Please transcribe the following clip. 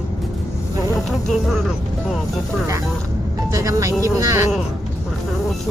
จ้ะเจอกันใหม่คลิปหน้า